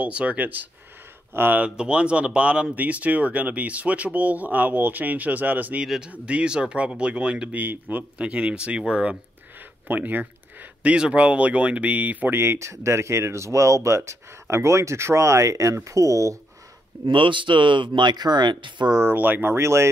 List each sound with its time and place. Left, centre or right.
0.0 s speech: centre
1.6 s speech: centre
5.9 s speech: centre
7.6 s speech: right
8.2 s speech: centre
9.8 s speech: right
12.4 s speech: right
18.0 s speech: right
19.1 s speech: right